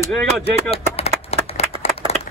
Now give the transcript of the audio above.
There you go, Jacob.